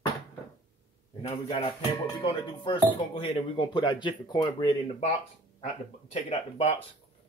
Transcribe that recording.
And now we got our pan. What we're gonna do first, we're gonna go ahead and we're gonna put our Jiffy cornbread in the box. Take it out the box.